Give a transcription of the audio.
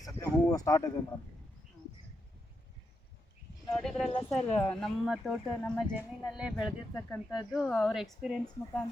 ಸದ್ಯ ಹೂವು ಸ್ಟಾರ್ಟ್ ಇದೆ ಮೇಡಮ್. ನೋಡಿದ್ರಲ್ಲ ಸರ್, ನಮ್ಮ ತೋಟ, ನಮ್ಮ ಜಮೀನಲ್ಲೇ ಬೆಳೆದಿರ್ತಕ್ಕಂಥದ್ದು. ಅವ್ರ ಎಕ್ಸ್ಪೀರಿಯನ್ಸ್ ಮುಖಾಂತರ.